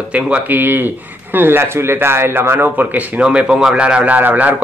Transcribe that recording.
Tengo aquí la chuleta en la mano porque si no me pongo a hablar, hablar, hablar.